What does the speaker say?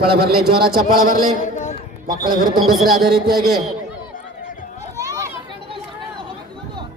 ಚಪ್ಪಾಳೆ ಬರಲಿ, ಜೋರ ಚಪ್ಪಾಳೆ ಬರಲಿ. ಮಕ್ಕಳ ಹುರು ತುಂಬಿಸ್ರಿ. ಅದೇ ರೀತಿಯಾಗಿ.